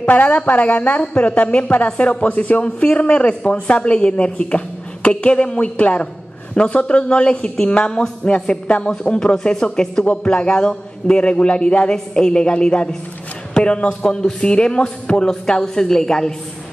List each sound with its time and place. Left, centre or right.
0.0 s a woman's voice: left; by 16.3 s centre